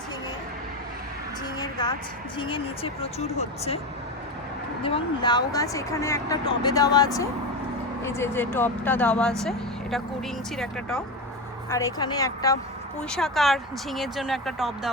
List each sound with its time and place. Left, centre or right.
1.5 s a woman's voice: centre
4.8 s speech: left; by 11.0 s centre
11.7 s speech: centre
13.0 s speech: centre